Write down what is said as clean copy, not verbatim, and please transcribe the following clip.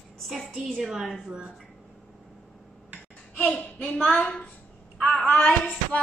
Steph, do a lot of work. Hey, my mom's eyes.